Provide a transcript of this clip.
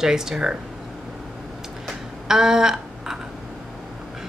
To her.